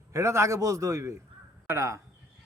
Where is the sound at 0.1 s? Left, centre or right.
Right.